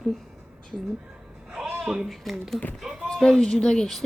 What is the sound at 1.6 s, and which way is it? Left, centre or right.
Speech, centre.